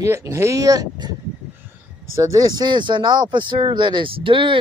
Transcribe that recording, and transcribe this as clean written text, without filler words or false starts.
Getting hit. So this is an officer that is doing.